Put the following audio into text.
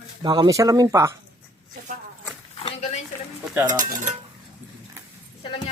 Baka may salamin pa. Tinanggal na yung salamin. Kutsara ako dito. Isa lang.